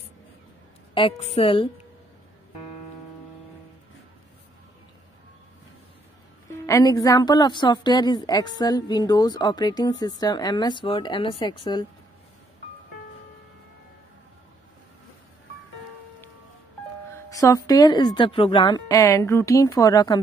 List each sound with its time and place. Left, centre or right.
0.9 s a woman's voice: left
6.6 s speech: centre
17.1 s speech: centre